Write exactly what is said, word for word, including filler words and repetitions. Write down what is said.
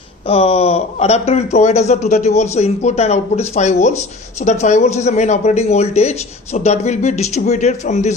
Uh, adapter will provide us the two thirty volts input and output is five volts. So that five volts is the main operating voltage. So that will be distributed from this.